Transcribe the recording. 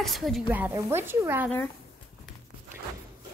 Next, would you rather? Would you rather?